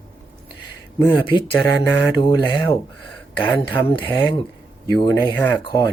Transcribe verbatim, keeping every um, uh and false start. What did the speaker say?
เมื่อพิจารณาดูแล้ว การทำแท้งอยู่ในห้าข้อ